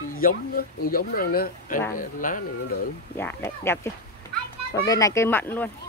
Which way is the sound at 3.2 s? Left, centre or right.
Centre.